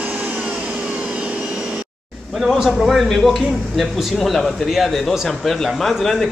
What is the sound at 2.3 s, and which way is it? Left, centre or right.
Speech, centre.